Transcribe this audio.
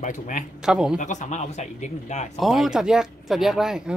ใบถูกไหม ครับผม แล้วก็สามารถเอาไปใส่อีก deck หนึ่งได้สอง อ๋อ ใบเนี่ย จัดแยกได้